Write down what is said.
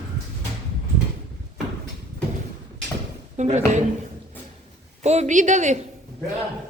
Добрий день. Пообідали? Да.